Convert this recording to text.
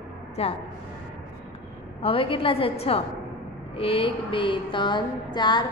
4. હવે કેટલા છે? 6. 1, 2, 3, 4.